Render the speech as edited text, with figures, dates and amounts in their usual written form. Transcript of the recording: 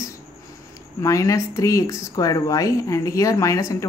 Minus 3x squared y, and here minus into